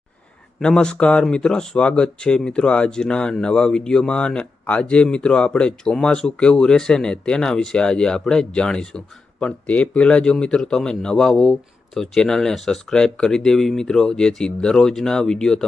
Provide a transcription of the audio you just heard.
નમસ્કાર મિત્રો, સ્વાગત છે મિત્રો આજના નવા વિડીયોમાં. અને આજે મિત્રો આપણે ચોમાસું કેવું રહેશે ને તેના વિશે આજે આપણે જાણીશું. પણ તે પહેલાં જો મિત્રો તમે નવા હો તો ચેનલને સબસ્ક્રાઈબ કરી દેવી મિત્રો, જેથી દરરોજના વિડીયો.